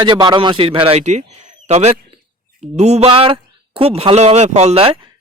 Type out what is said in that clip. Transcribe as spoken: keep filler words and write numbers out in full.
যে বারো মাসির ভ্যারাইটি, তবে দুবার খুব ভালোভাবে ফল দেয়।